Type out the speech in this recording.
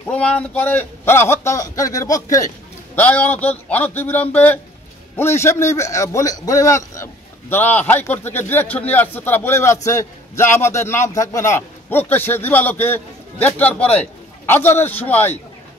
প্রমাণ করে তারা হত্যাকারীদের পক্ষে। তাই অনতিবিলম্বে পুলিশ এমনি বলে যারা হাইকোর্ট থেকে ডিরেকশন নিয়ে আসছে তারা বলে বেড়াচ্ছে যে আমাদের নাম থাকবে না। প্রকাশ্যে দিবালোকে 1:30টার পরে আজানের সময়।